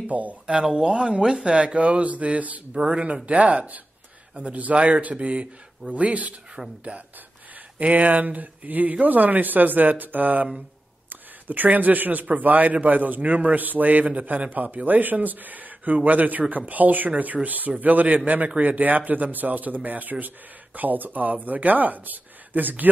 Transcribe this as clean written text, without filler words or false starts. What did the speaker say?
And along with that goes this burden of debt and the desire to be released from debt. And he goes on and he says that the transition is provided by those numerous slave and dependent populations who, whether through compulsion or through servility and mimicry, adapted themselves to the master's cult of the gods. This